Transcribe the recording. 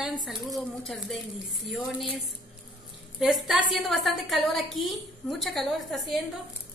Gran saludo, muchas bendiciones. Está haciendo bastante calor aquí, mucha calor está haciendo.